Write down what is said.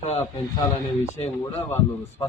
పెంచాలనే విషయం కూడా వాళ్ళు.